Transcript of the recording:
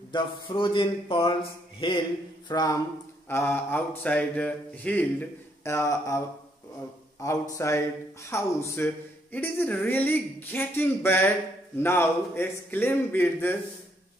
The frozen pearls hail from outside house. "It is really getting bad now," exclaimed.